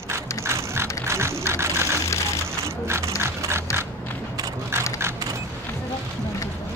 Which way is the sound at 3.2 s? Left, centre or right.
Right.